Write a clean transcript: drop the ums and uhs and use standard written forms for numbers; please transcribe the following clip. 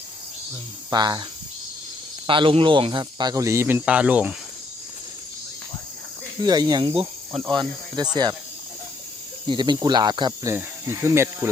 เบิ่งป่า ป่าโล่งๆครับ ป่าเกาหลีเป็นป่าโล่ง เครืออีหยังบุอ่อนๆ แต่แซ่บ นี่จะเป็นกุหลาบครับเนี่ย นี่คือเม็ดกุหลาบ